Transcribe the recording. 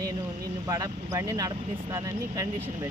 నేను నిన్ను బండి నడపనిస్తానని కండిషన్.